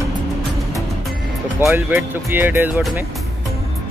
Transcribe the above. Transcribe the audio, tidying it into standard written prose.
तो कॉइल बैठ चुकी है डैशबोर्ड में।